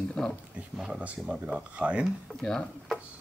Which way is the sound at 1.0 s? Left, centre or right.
Right.